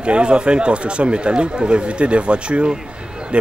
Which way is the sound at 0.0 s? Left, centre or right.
Right.